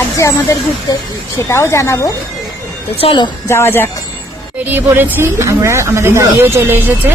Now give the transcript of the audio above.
লাগছে আমাদের ঘুরতে সেটাও জানাবো। তো চলো যাওয়া যাক। বেরিয়ে পড়েছি আমরা, আমাদের গাড়িও চলে এসেছে।